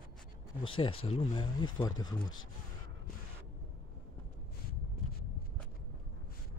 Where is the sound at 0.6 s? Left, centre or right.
Left.